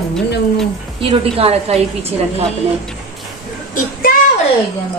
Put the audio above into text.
ये रोटी कहाँ रखा है? ये पीछे रखा आपने। इतना बड़ा।